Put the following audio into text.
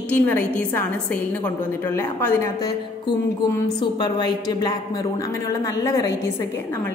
18 varieties ആണ് സെയിലിന് കൊണ്ടുവന്നിട്ടുള്ളത്. അപ്പോൾ അതിനകത്ത് Kumkum, super white, black maroon അങ്ങനെയുള്ള നല്ല വെറൈറ്റീസൊക്കെ നമ്മൾ.